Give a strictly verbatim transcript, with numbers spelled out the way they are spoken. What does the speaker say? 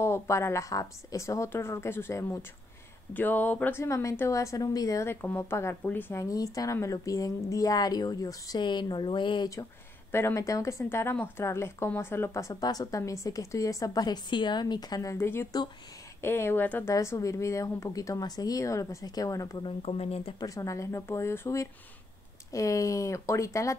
Para las apps. Eso es otro error que sucede mucho. Yo próximamente voy a hacer un video de cómo pagar publicidad en Instagram. Me lo piden diario, yo sé, no lo he hecho, pero me tengo que sentar a mostrarles cómo hacerlo paso a paso. También sé que estoy desaparecida en mi canal de YouTube. Eh, voy a tratar de subir videos un poquito más seguido. Lo que pasa es que, bueno, por inconvenientes personales no he podido subir. Eh, ahorita en la